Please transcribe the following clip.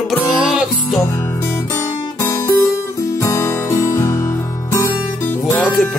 Бутерброд, стоп. Вот и.